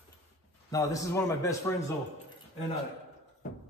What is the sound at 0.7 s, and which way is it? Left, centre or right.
A man's voice, centre.